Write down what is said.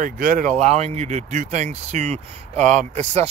Good at allowing you to do things to assess.